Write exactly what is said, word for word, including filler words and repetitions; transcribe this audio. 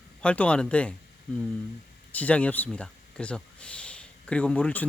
활동하는데 음, 지장이 없습니다. 그래서 그리고 물을 준.